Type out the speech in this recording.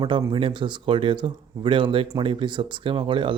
Tomato medium size quality ಅದು. Video like ಮಾಡಿ, please subscribe ಮಾಡ್ಕೊಳ್ಳಿ.